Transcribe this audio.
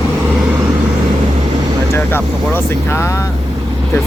มาเจอกับขบวนรถสินค้า